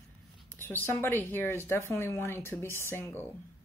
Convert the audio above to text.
So somebody here is definitely wanting to be single.